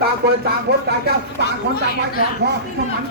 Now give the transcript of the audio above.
ต่างคนต่างคนต่างเจ้าต่างคนต่างไปของพอมัน